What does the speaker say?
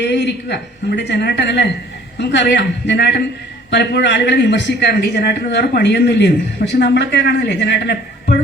ഇരിക്കുക. നമ്മുടെ ജനാട്ടൻ അല്ലേ, നമുക്കറിയാം ജനാട്ടൻ പലപ്പോഴും ആളുകളെ വിമർശിക്കാറുണ്ട്, ഈ ജനാട്ടന് വേറെ പണിയൊന്നുമില്ലെന്ന്. പക്ഷെ നമ്മളൊക്കെ കാണുന്നില്ലേ, ജനാട്ടൻ എപ്പോഴും